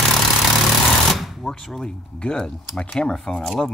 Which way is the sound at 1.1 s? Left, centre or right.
Centre.